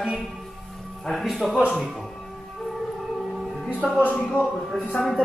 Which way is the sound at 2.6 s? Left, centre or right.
Centre.